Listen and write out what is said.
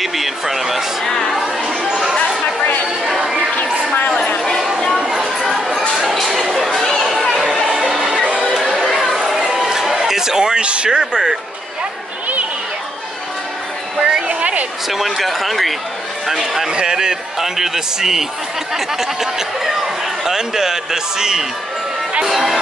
Baby in front of us. Yeah. That's my friend. He keeps smiling at me. It's orange sherbet. Yummy. Where are you headed? Someone got hungry. I'm headed under the sea. Under the sea.